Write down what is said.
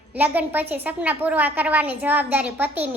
લગ્ન પછી સપના પૂરા કરવાની જવાબદારી પતિની.